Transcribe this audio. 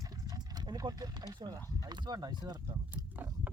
അതിന് കുറച്ച് ഐസ് വേണം. ഐസ് വേണ്ട, ഐസ് കറക്റ്റാണ്.